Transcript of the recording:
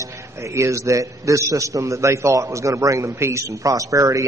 is that this system that they thought was going to bring them peace and prosperity.